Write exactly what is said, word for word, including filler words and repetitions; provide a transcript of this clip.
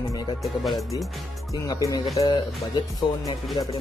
මේකත් එක්ක බලද්දී. ඉතින් අපි මේකට බජට් ෆෝන් එකක් විදිහට අපිට.